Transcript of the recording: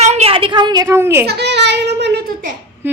खाऊन घे आधी, खाऊन घे, खाऊन घे. सगळे गायला म्हणत होते.